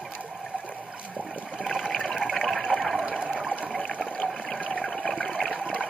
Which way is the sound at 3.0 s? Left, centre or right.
Right.